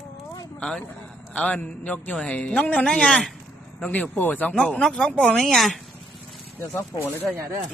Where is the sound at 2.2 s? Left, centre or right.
Centre.